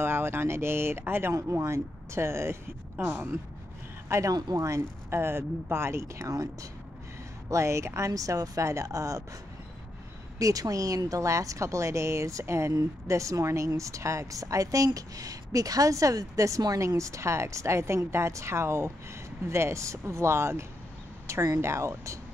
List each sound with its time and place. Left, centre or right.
0.0 s speech: right
4.3 s speech: right
4.6 s a woman's voice: right
10.4 s a woman's voice: right